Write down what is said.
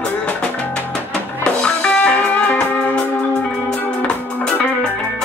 (no speech)